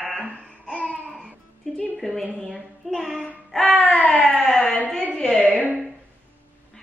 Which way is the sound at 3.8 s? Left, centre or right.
Left.